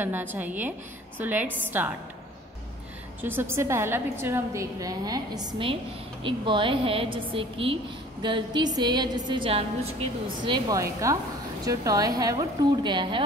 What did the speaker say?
करना चाहिए। So let's start. जो सबसे पहला पिक्चर हम देख रहे हैं, इसमें एक बॉय है जिसे कि गलती से या जिसे जानबूझ के दूसरे बॉय का जो टॉय है वो टूट गया है।